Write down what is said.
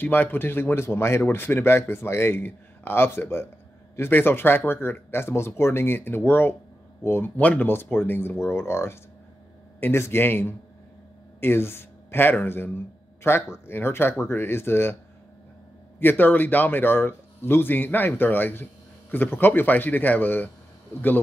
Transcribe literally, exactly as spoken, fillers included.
She might potentially win this one. Might hit her with a spinning back fist and like, hey, I upset. But just based off track record, that's the most important thing in the world. Well, one of the most important things in the world are in this game is patterns and track record. And her track record is to get thoroughly dominated or losing, not even thoroughly, like, because the Procopio fight, she did have a good little